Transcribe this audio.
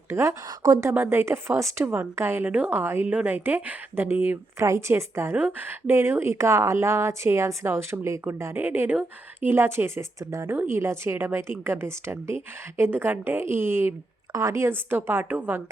కొంతమంది అయితే ఫస్ట్ వంకాయలను ఆయిల్లోనైతే దాన్ని ఫ్రై చేస్తారు. నేను ఇక అలా చేయాల్సిన అవసరం లేకుండానే నేను ఇలా చేసేస్తున్నాను. ఇలా చేయడం అయితే ఇంకా బెస్ట్ అండి. ఎందుకంటే ఈ ఆనియన్స్తో పాటు వంకాయ.